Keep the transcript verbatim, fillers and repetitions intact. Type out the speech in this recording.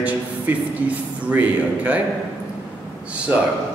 fifty-three, okay? So,